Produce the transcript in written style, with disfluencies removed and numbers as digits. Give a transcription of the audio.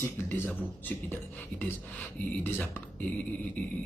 Qu'ils désavouent, ce qu'ils.